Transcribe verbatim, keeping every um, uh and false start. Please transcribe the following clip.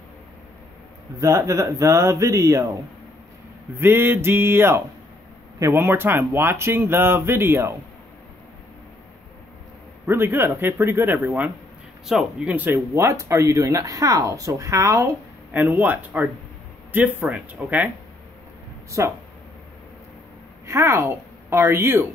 The, the, the, the video. Video. Okay, one more time. Watching the video. Really good. Okay, pretty good, everyone. So you can say, what are you doing? Not how. So how and what are different, okay? So, how are you?